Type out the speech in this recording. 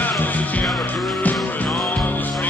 She ever grew and all the